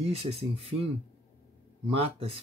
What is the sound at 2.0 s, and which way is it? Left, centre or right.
Speech, right.